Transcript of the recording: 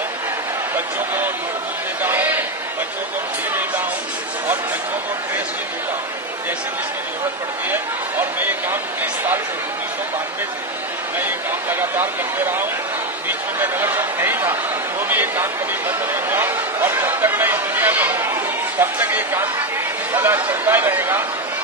बच्चों को नोटबुक देता हूँ, बच्चों को फी देता हूँ और बच्चों को ड्रेस भी देता हूँ, जैसे जिसकी जरूरत पड़ती है। और मैं ये काम 30 साल से, 1992 से मैं ये काम लगातार करते रहा हूँ। बीच में मैं नगर सेवक नहीं था तो भी ये काम कभी बंद नहीं हुआ और जब तक मैं इस दुनिया में हूँ तब तक ये काम सदा चलता ही रहेगा।